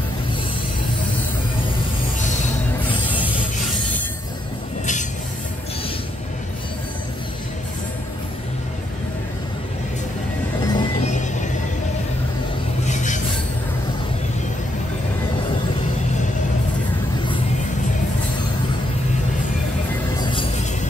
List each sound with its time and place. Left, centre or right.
10.6 s music: centre
12.8 s a sound: left
20.2 s music: centre